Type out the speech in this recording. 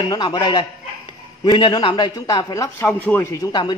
Nó nằm ở đây đây. Nguyên nhân nó nằm đây, chúng ta phải lắp xong xuôi thì chúng ta mới.